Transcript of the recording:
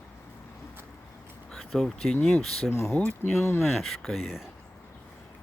Хто в тіні Всемогутнього мешкає.